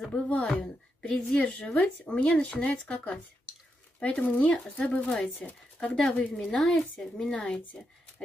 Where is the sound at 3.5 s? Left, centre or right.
Centre.